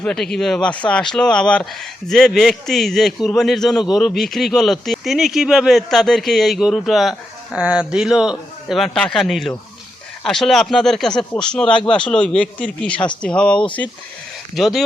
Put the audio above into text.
পেটে কীভাবে বাচ্চা আসলো? আবার যে ব্যক্তি যে কুরবানির জন্য গরু বিক্রি করলো, তিনি কিভাবে তাদেরকে এই গরুটা দিল এবং টাকা নিল? আসলে আপনাদের কাছে প্রশ্ন রাখবে, আসলে ওই ব্যক্তির কি শাস্তি হওয়া উচিত? যদিও।